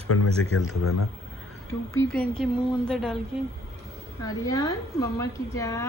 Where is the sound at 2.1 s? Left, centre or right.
Centre.